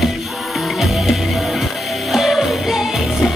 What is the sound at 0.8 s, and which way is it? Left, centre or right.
Music, centre.